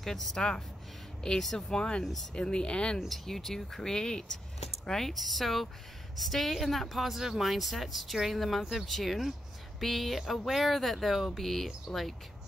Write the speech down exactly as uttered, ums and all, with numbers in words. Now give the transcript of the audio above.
Good stuff. Ace of Wands, in the end, you do create, right? So stay in that positive mindset during the month of June. Be aware that there will be like